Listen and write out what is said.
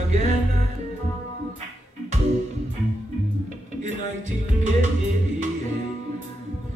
Again, uniting again.